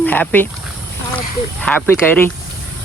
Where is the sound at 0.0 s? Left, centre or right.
Centre.